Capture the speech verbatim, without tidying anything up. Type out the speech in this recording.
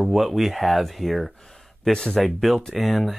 What we have here, this is a built-in